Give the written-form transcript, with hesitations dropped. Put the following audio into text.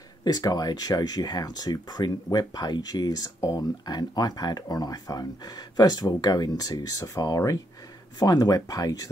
This guide shows you how to print web pages on an iPad or an iPhone. First of all, go into Safari, find the web page.